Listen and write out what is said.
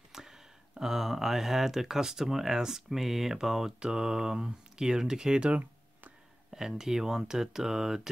I had a customer ask me about the gear indicator, and he wanted a